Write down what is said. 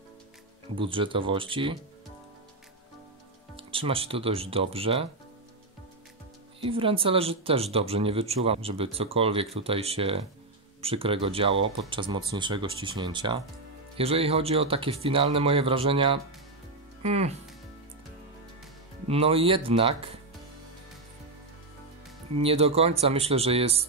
Budżetowości. Trzyma się to dość dobrze. I w ręce leży też dobrze, nie wyczuwam, żeby cokolwiek tutaj się przykrego działo podczas mocniejszego ściśnięcia. Jeżeli chodzi o takie finalne moje wrażenia, no jednak nie do końca myślę, że jest.